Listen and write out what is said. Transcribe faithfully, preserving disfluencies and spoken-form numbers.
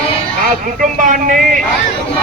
నా కుటుంబాన్ని.